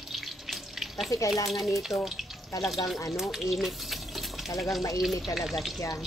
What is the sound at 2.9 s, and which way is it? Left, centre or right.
Speech, left.